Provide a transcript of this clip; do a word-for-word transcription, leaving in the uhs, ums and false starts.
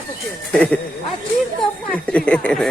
আর চিনতে পারছি না।